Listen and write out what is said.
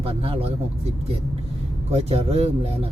2567 ก็จะเริ่มแล้วนะ